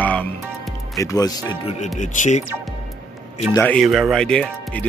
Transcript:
It shake in that area right there. It